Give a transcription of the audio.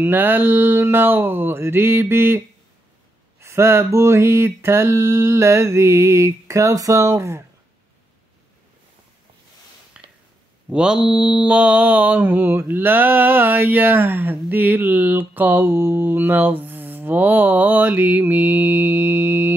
المغرب فبهت الذي كفر والله لا يهدي القوم الظالمين.